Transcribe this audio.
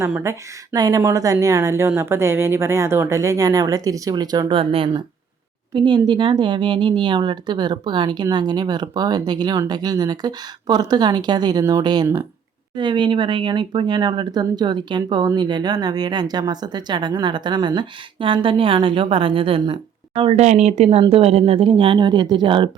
നമ്മുടെ നയനമോള് തന്നെയാണല്ലോ എന്ന്. അപ്പോൾ ദേവയാനി പറയും, അതുകൊണ്ടല്ലേ ഞാൻ അവളെ തിരിച്ച് വിളിച്ചുകൊണ്ട് വന്നതെന്ന്. പിന്നെ എന്തിനാ ദേവയാനി നീ അവളടുത്ത് വെറുപ്പ് കാണിക്കുന്ന? അങ്ങനെ വെറുപ്പോ എന്തെങ്കിലും ഉണ്ടെങ്കിൽ നിനക്ക് പുറത്ത് കാണിക്കാതെ ഇരുന്നൂടെ എന്ന്. ദേവയാനി പറയുകയാണ്, ഇപ്പോൾ ഞാൻ അവളുടെ അടുത്തൊന്നും ചോദിക്കാൻ പോകുന്നില്ലല്ലോ, നവ്യയുടെ 5-ാം മാസത്തെ ചടങ്ങ് നടത്തണമെന്ന് ഞാൻ തന്നെയാണല്ലോ പറഞ്ഞതെന്ന്. അവളുടെ അനിയത്തി നന്ദു വരുന്നതിൽ ഞാനൊരു എതിർ